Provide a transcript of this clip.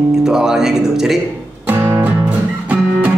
Itu awalnya gitu. Jadi.